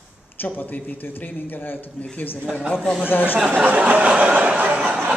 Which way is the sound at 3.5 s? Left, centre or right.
Right.